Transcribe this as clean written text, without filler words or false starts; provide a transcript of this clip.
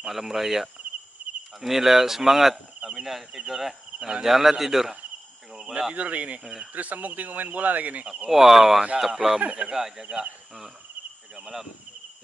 Malam raya. Inilah semangat. Kami nak tidur eh. Nah, janganlah tidur. Nda tidur lagi ni. Terus sambung tengok main bola lagi ni. Wah, mantap lah. Jaga, jaga. Jaga malam.